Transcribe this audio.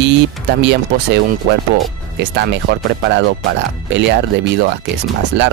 Y también posee un cuerpo que está mejor preparado para pelear debido a que es más largo.